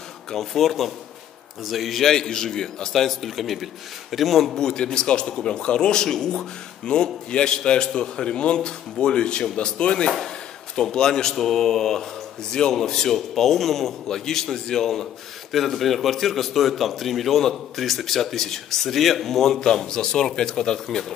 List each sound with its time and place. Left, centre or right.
0.3 s a man's voice: centre
2.0 s a man's voice: centre
2.9 s a man's voice: centre
4.6 s a man's voice: centre